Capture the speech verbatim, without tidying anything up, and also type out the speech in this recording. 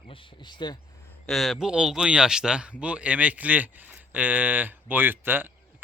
İşte e, bu olgun yaşta, bu emekli e, boyutta.